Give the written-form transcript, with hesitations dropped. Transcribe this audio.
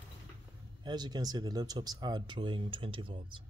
As you can see, the laptops are drawing 20 volts.